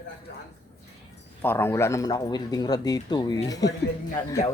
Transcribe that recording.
Parang wala naman ako welding rod dito eh.